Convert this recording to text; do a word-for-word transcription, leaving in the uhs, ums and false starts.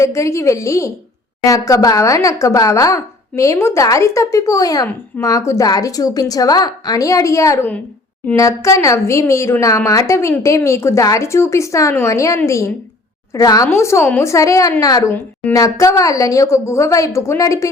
దగ్గరికి వెళ్ళి, నక్క బావా, నక్క బావా, మేము దారి తప్పిపోయాం, మాకు దారి చూపించవా అని అడిగారు. నక్క నవ్వి, మీరు నా మాట వింటే మీకు దారి చూపిస్తాను అని అంది. రాము, సోము సరే అన్నారు. నక్క వాళ్ళని ఒక గుహ వైపుకు నడిపి.